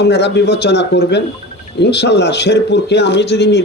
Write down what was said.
আপনারা বিবেচনা করবেন ইনশাল্লাহ। শেরপুরকে আমি যদি